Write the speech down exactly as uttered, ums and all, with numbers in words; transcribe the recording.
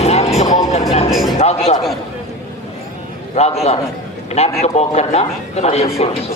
జ్ఞాపిక బహుకరణ రాజు గారు, రాజు గారు జ్ఞాపిక బహుకరణ మరియు.